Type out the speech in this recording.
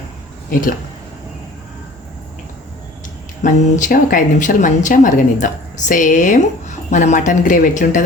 ఇట్లా మంచిగా ఒక 5 నిమిషాలు మంచిగా మరగనిద్దాం. సేమ్ మన మటన్ గ్రేవీ ఎట్లుంటుందో.